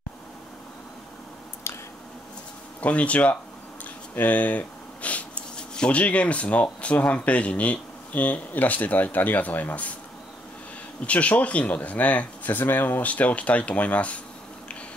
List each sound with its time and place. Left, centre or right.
2.8 s speech: left
4.1 s a sound: left
5.8 s speech: left
11.1 s speech: left